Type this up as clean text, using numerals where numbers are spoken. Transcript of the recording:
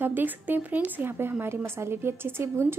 तो आप देख सकते हैं फ्रेंड्स, यहाँ पे हमारे मसाले भी अच्छे से भुन